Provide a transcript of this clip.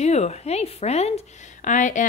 You. Hey, friend. I